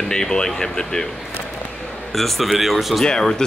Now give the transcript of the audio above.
Enabling him to do. Is this the video we're supposed to? Yeah, this